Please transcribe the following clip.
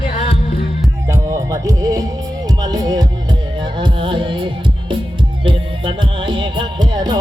เจ้ามาทิ้งมาลืมได้ง่าย เป็นตะนายคักแท้น